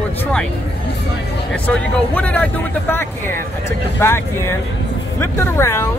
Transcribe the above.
A trike. And so you go, what did I do with the back end? I took the back end, flipped it around.